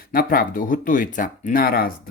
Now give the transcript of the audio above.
Направду, готується на раз.